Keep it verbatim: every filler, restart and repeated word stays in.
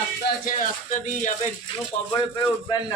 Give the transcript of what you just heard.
রাস্তা আছে, রাস্তা দিয়ে যাবেন, কোনো কবরে পরে উঠবেন না।